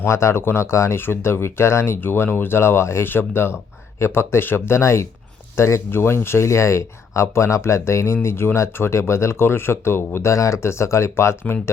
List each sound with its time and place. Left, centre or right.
0.0 s speech: left
10.2 s speech: left